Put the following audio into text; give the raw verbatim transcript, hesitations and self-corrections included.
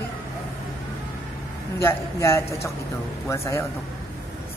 Nggak nggak cocok gitu buat saya untuk.